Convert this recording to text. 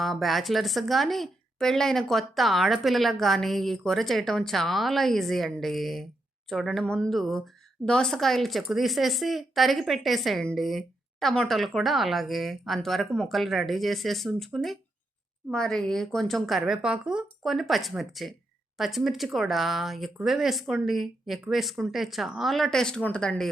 బ్యాచిలర్స్కి కానీ పెళ్ళైన కొత్త ఆడపిల్లలకు కానీ ఈ కూర చేయటం చాలా ఈజీ అండి. చూడండి, ముందు దోసకాయలు చెక్కు తీసేసి తరిగి పెట్టేసేయండి. టమోటాలు కూడా అలాగే అంతవరకు ముక్కలు రెడీ చేసేసి ఉంచుకుని, మరి కొంచెం కరివేపాకు, కొన్ని పచ్చిమిర్చి కూడా ఎక్కువే వేసుకోండి. ఎక్కువ వేసుకుంటే చాలా టేస్ట్గా ఉంటుందండి.